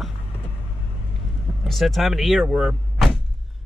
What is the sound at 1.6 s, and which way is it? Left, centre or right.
Speech, centre.